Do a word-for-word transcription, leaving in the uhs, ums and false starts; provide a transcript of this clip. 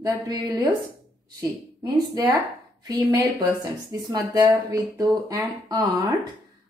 That we will use she. Means they are female persons. This mother, Ritu and aunt.